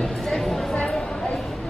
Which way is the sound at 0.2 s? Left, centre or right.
Centre.